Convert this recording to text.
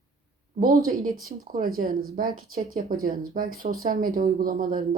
Bolca iletişim kuracağınız, belki chat yapacağınız, belki sosyal medya uygulamalarında.